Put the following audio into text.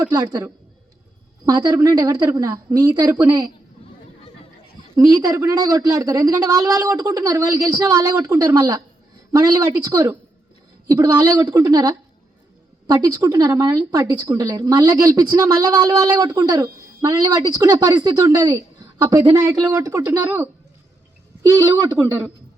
కొట్లాడతారు. మా తరపున అంటే ఎవరి తరపున? మీ తరపునే. మీ తరపుననే కొట్లాడతారు. ఎందుకంటే వాళ్ళు వాళ్ళు కొట్టుకుంటున్నారు, వాళ్ళు గెలిచినా వాళ్ళే కొట్టుకుంటారు, మళ్ళీ మనల్ని పట్టించుకోరు. ఇప్పుడు వాళ్ళే కొట్టుకుంటున్నారా? పట్టించుకుంటున్నారా మనల్ని? పట్టించుకుంటలేరు. మళ్ళీ గెలిపించినా మళ్ళీ వాళ్ళు వాళ్ళే కొట్టుకుంటారు, మనల్ని పట్టించుకునే పరిస్థితి ఉండదు. ఆ పెద్ద నాయకులు కొట్టుకుంటున్నారు, వీళ్ళు కొట్టుకుంటారు.